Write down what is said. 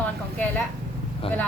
อนของแกแล้ว เวลา